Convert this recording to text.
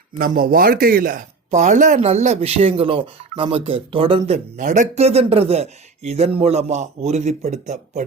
நம்ம வாழ்க்கையில் பல நல்ல விஷயங்களும் நமக்கு தொடர்ந்து நடக்குதுன்றதை இதன் மூலமாக உறுதிப்படுத்தப்படு.